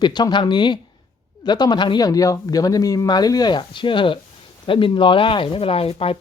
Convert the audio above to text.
ปิดช่องทางนี้ แล้วต้องมาทางนี้อย่างเดียว เดี๋ยวมันจะมีมาเรื่อยๆอ่ะเชื่อเหอะแอดมินรอได้ไม่เป็นไรปลาย